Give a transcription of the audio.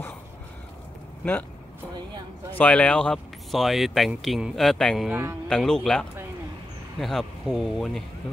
นะ ซอยแล้วครับ ซอยแต่งกิ่งแต่งลูกแล้ว นะครับโหนี่